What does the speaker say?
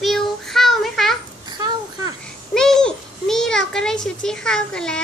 วิวเข้าไหมคะ เข้าค่ะ นี่เราก็ได้ชุดที่เข้ากันแล้ว